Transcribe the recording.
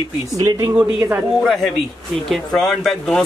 Piece glittering बूटी के साथ, पूरा हैवी, ठीक है। फ्रंट बैक दोनों।